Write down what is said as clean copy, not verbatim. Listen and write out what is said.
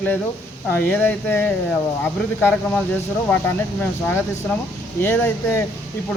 లేదు. ఏదైతే అభివృద్ధి కార్యక్రమాలు చేస్తారో వాటన్నిటిని మేము స్వాగతిస్తున్నాము. ఏదైతే ఇప్పుడు.